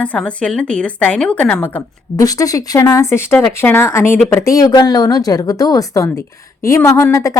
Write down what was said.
సమస్యలను తీరుస్తాయని ఒక నమ్మకం. దుష్ట శిక్షణ, శిష్ట రక్షణ అనేది ప్రతి యుగంలోనూ జరుగుతూ వస్తోంది. ఈ మహోన్నత.